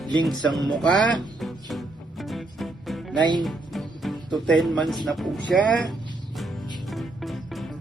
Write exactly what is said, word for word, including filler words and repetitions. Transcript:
Lynx ang muka. nine to ten months na po siya.